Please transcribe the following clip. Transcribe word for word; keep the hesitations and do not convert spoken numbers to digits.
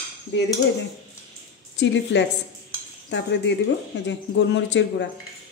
দিয়ে দিব এই যে চিলি ফ্লেক্স, তারপরে দিয়ে দিব এই যে গোলমরিচের গুঁড়া।